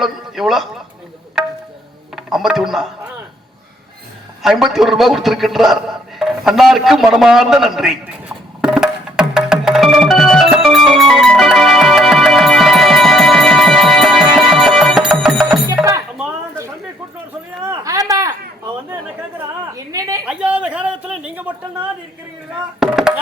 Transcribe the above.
எவ்வளவு? 51 51 ரூபாய் கொடுத்திருக்கின்றார். அன்னாருக்கு மனமார்ந்த நன்றி. அம்மா, அந்த தம்பி கூட்டிட்டு வர சொல்லியா? ஆமா. அவன் வந்து என்ன கேக்குறான்? என்னன்னு? ஐயா, இந்த காலத்துல நீங்க மட்டும்தான் இருக்கிறீங்களா?